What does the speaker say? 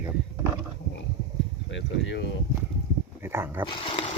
ครับ สวยๆอยู่ ในถังครับ